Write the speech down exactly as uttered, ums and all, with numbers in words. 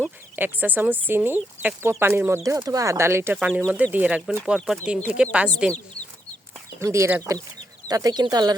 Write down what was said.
এক চা চামচ চিনি এক পোয়া পানির মধ্যে অথবা আধা লিটার পানির মধ্যে দিয়ে রাখবেন। পরপর তিন থেকে পাঁচ দিন দিয়ে রাখবেন, তাতে কিন্তু আল্লাহর।